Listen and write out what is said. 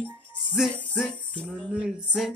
Zen, zen, tou nan zen.